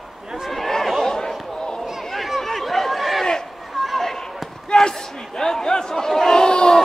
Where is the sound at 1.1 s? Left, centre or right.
Centre.